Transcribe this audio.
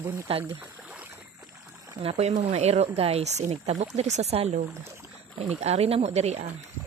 Buntag. Nga po yung mga iro, guys, inigtabok diri sa salog. Ay inig-ari na mo diri ah.